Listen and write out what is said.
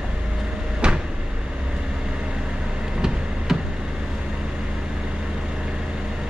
(no speech)